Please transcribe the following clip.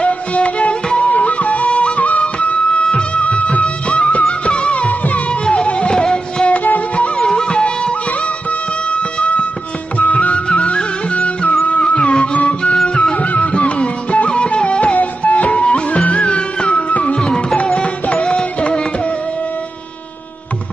(no speech)